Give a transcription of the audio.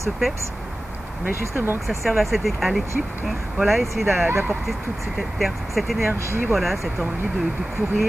Ce peps, mais justement que ça serve à l'équipe, voilà, essayer d'apporter toute cette énergie, voilà, cette envie de courir.